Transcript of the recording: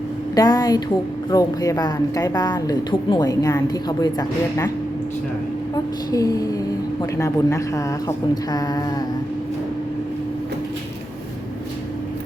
ได้ทุกโรงพยาบาลใกล้บ้านหรือทุกหน่วยงานที่เขาบริจาคเลือดนะ ใช่ โอเค โมทนาบุญนะคะ ขอบคุณค่ะ